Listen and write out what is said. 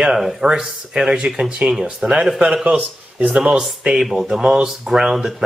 Yeah, Earth's energy continues. The Nine of Pentacles is the most stable, the most grounded.